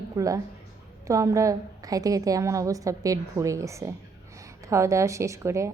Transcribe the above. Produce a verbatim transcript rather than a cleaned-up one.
গুলা। তো আমরা খাইতে খাইতে এমন অবস্থা, পেট ভরে গেছে। খাওয়া দাওয়া শেষ করে।